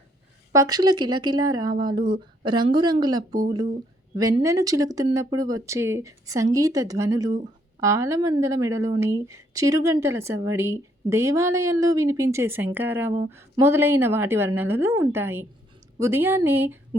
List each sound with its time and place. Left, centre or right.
0.5 s speech: centre